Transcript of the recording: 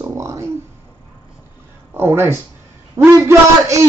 Solani. Oh, nice. We've got a